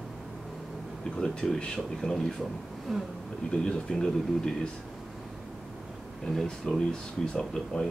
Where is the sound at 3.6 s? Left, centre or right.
Centre.